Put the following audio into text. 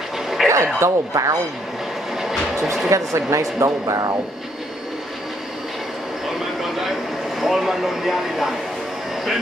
Got a double barrel. Just got this like nice double barrel. All man don't die. All man don't nearly die.